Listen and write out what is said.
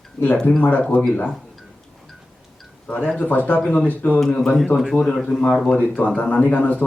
ಇಲ್ಲ, ಟ್ರಿಮ್ ಮಾಡೋಕ್ಕೆ ಹೋಗಿಲ್ಲ. ಸೊ ಅದೇ ಅಂತೂ ಫಸ್ಟ್ ಹಾಫಿಂದ ಒಂದಿಷ್ಟು ನೀವು ಬಂತು, ಒಂಚೂರು ಟ್ರಿಮ್ ಮಾಡ್ಬೋದಿತ್ತು ಅಂತ ನನಗೆ ಅನ್ನಿಸ್ತು.